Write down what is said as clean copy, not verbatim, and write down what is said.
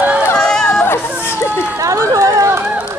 나도 좋아요.